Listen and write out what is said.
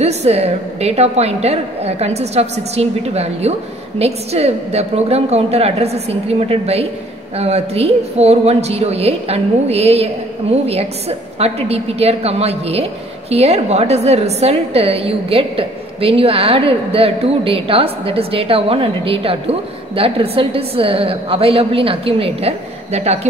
This data pointer consists of 16-bit value. Next, the program counter address is incremented by 34108 and move x at dptr comma a. Here, what is the result you get when you add the two datas, that is data 1 and data 2? That result is available in accumulator. That